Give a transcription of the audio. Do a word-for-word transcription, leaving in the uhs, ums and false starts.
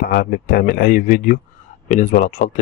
حابب تعمل اي فيديو بالنسبة للأطفال.